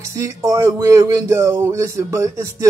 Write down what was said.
See or a rear window. Listen, but it's still.